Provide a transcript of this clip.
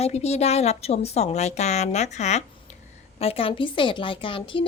พี่ๆได้รับชม 2 รายการนะคะ รายการพิเศษรายการที่